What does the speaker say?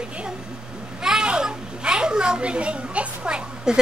Hey, I'm opening this one.